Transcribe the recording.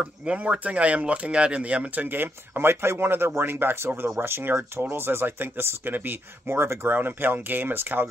One more thing I am looking at in the Edmonton game, I might play one of their running backs over the rushing yard totals, as I think this is going to be more of a ground and pound game, as Calgary